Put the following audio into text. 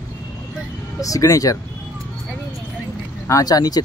Signature. हाँ, अच्छा, नीचे.